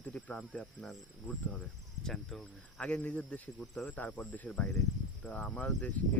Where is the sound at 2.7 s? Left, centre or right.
Centre.